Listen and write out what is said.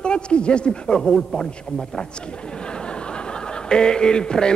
Matraczki, yes, a whole bunch of Matraczki. E il.